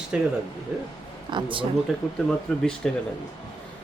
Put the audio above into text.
টাকা লাগবে। হ্যাঁ, আচ্ছা। ঘর্মটা করতে মাত্র 20 টাকা লাগবে।